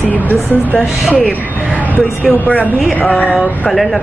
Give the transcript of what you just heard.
This is the shape. तो इसके ऊपर अभी कलर।